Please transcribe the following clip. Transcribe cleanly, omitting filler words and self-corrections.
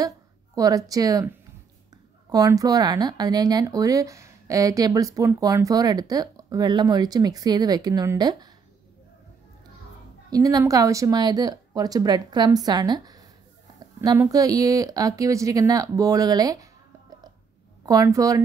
കുറച്ച് കോൺഫ്ലോർ ആണ്. അതിനെ ഞാൻ ഒരു table spoon cornflour എടുത്ത് വെള്ളമൊഴിച്ച് മിക്സ് ചെയ്ത് വെക്കുന്നുണ്ട്. ഇനി നമുക്ക് ആവശ്യമായത് കുറച്ച് ബ്രെഡ് ക്രംസ് ആണ്. നമുക്ക് ഈ ആക്കി വെച്ചിരിക്കുന്ന ബോളുകളെ കോൺഫ്ലോറിന്റെ